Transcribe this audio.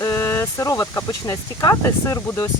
Сироватка почне стікати, сир буде.